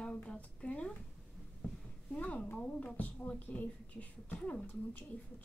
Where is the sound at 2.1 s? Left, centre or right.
Left.